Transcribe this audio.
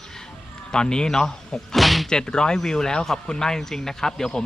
ตอนนี้เนาะ 6,700 วิวแล้วขอบคุณมากจริงๆนะครับ เดี๋ยวผม